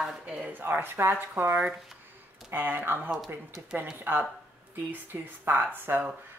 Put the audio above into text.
Is our scratch card, and I'm hoping to finish up these two spots. So